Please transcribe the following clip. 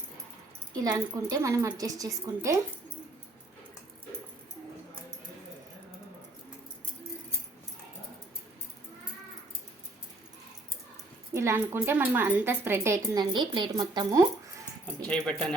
ఇలా అనుకుంటే మనం అడ్జస్ట్ చేసుకుంటే ఇలా అనుకుంటే మనం అంతా స్ప్రెడ్ అవుతుందండి ప్లేట్ మొత్తము. చేయి పెట్టండి.